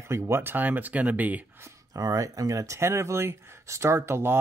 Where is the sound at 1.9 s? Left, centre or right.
Right.